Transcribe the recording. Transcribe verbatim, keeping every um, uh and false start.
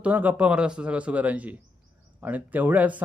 तो ना गप्पा मारत असतो सगळ्या सुभेदारांशी आणि तेवढ्यात.